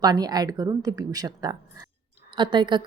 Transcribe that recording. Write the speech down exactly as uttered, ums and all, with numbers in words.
पाणी ॲड करून ते पिऊ शकता. आता एका.